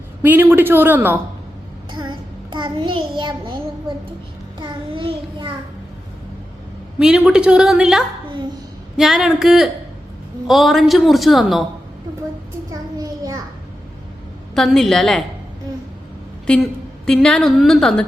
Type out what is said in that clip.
മീനുംകുട്ടി ചോറ് തന്നോ? തന്നില്ല. മീനുകുട്ടി തന്നില്ല. മീനുംകുട്ടി ചോറ് തന്നില്ല? ഞാൻ എനക്ക് ഓറഞ്ച് മുറിച്ച് തന്നോ? പൊട്ടി തന്നില്ല. തന്നില്ല അല്ലേ? തിന്നാനൊന്നും തന്നിട്ടില്ല.